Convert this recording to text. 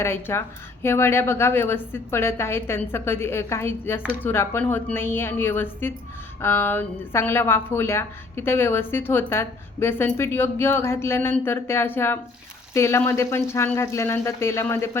करायच्या. हे वड्या बघा व्यवस्थित पडत आहेत, त्यांचं कधी काही जास्त चुरा पण होत नाही आहे आणि व्यवस्थित चांगल्या वाफवल्या की त्या व्यवस्थित होतात. बेसनपीठ योग्य घातल्यानंतर त्या अशा तेलामध्ये पण छान घातल्यानंतर तेलामध्ये पण.